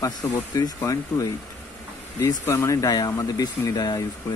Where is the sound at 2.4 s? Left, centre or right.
Left.